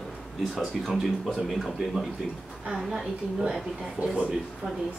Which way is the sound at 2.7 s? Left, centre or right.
Centre.